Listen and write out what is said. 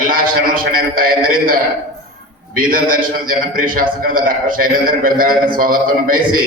ಎಲ್ಲ ಶರಣ ಶರಣರ ತಾಯಂದಿರಿಂದ ಬೀದರ್ ದಕ್ಷಿಣದ ಜನಪ್ರಿಯ ಶಾಸಕರಾದ ಡಾಕ್ಟರ್ ಶೈಲೇಂದ್ರ ಬೆಲ್ದಾಳ ಸ್ವಾಗತವನ್ನು ಬಯಸಿ.